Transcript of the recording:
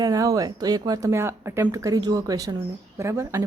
ના હોય તો એકવાર તમે આ અટેમ્પ્ટ કરી જુઓ ક્વેશ્ચનોને, બરાબર? અને.